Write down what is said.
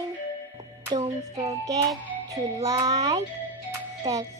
Don't forget to like,